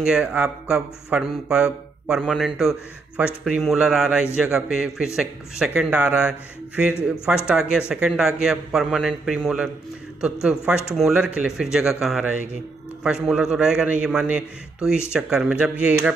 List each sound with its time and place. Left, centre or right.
0.0 s speech: centre